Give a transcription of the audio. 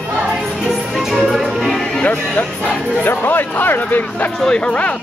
They're probably tired of being sexually harassed.